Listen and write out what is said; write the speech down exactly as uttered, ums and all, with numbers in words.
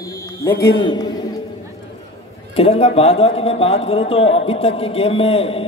लेकिन तिरंगा भादवा की मैं बात करूं तो अभी तक की गेम में।